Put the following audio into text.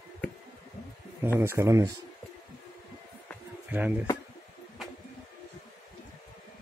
No son escalones grandes.